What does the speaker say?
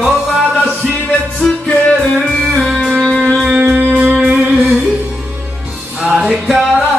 まだ締め付ける。あれから。